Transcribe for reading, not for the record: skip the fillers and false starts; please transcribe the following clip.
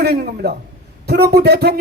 있는 겁니다. 트럼프 대통령.